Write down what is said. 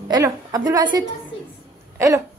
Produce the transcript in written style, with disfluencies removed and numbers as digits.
Hello, Abdul Basit. Hello.